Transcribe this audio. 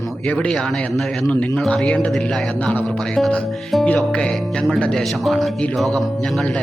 എവിടെയാണ് എന്ന് നിങ്ങൾ അറിയേണ്ടതില്ല എന്നാണ് അവർ പറയുന്നത്. ഇതൊക്കെ ഞങ്ങളുടെ ദേശമാണ്, ഈ ലോകം ഞങ്ങളുടെ.